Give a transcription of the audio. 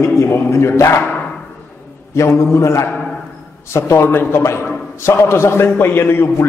Nit ñi moom du ñu dara. Yow nga mun a laaj sa tool nañ ko bay, sa oto sax dañ koy yenu yóbbul.